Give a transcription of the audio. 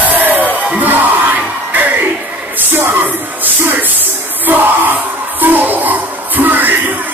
9, 8, 7, 6, 5, 4, 3.